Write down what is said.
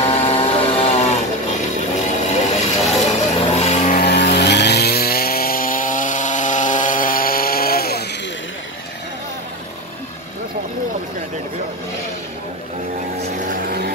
That's what I thought I was going to do, to be honest.